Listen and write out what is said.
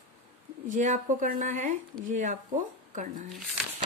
ये आपको करना है, ये आपको करना है।